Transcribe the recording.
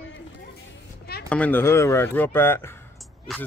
I'm in the hood where I grew up at. This is